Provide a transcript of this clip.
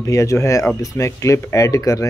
भैया जो है अब इसमें क्लिप ऐड कर रहे हैं।